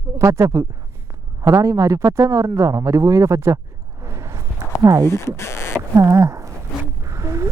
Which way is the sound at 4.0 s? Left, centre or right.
Right.